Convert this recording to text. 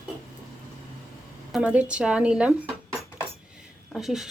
আমাদের চা নিলাম। আশিস।